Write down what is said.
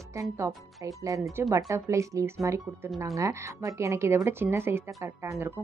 Western top டைப்பில் இருந்துச்சு. Butterfly sleeves மாதிரி கொடுத்துருந்தாங்க. பட் எனக்கு இதை விட சின்ன சைஸ் தான் கரெக்டாக இருந்திருக்கும்.